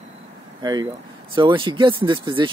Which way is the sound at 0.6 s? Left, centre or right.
Centre.